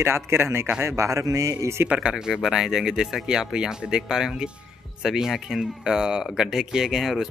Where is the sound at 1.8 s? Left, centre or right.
Right.